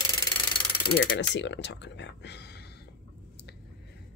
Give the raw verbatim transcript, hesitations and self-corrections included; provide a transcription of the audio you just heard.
And you're gonna see what I'm talking about.